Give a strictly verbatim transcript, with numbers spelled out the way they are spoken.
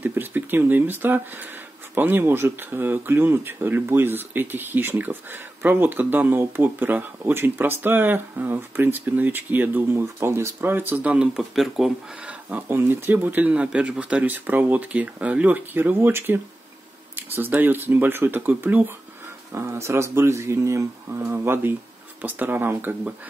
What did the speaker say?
Перспективные места вполне может клюнуть любой из этих хищников. Проводка данного поппера очень простая. В принципе, новички, я думаю, вполне справятся с данным попперком. Он не требователен, опять же повторюсь, в проводке. Легкие рывочки. Создается небольшой такой плюх с разбрызгиванием воды по сторонам как бы.